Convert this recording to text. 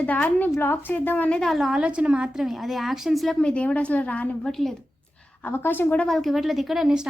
దారిని బ్లాక్ చేద్దాం అనేది వాళ్ళ ఆలోచన మాత్రమే. అది యాక్షన్స్లోకి మీ దేవుడు అసలు రానివ్వట్లేదు, అవకాశం కూడా వాళ్ళకి ఇవ్వట్లేదు. ఇక్కడ నేను.